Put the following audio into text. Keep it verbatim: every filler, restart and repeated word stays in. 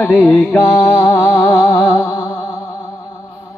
पड़ेगा।